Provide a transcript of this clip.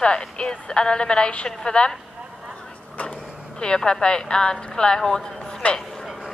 It is an elimination for them. Tia Pepe and Claire Horton-Smith.